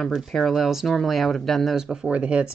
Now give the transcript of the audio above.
Numbered parallels. Normally I would have done those before the hits.